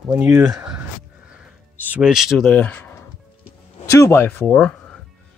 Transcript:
When you switch to the 2x4,